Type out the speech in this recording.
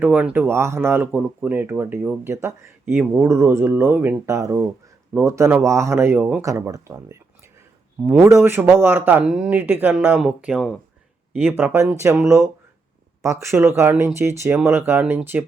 వాహనాలు కొనుక్కునేటువంటి యోగ్యత ఈ 3 రోజుల్లో వింటారు. నూతన వాహన యోగం కనబడుతుంది. మూడవ శుభవార్త అన్నిటికన్నా ముఖ్యం. ఈ ప్రపంచంలో పక్షుల కాడి నుంచి, చీమల కాడి నుంచి.